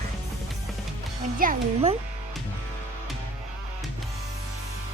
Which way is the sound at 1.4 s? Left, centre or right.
Right.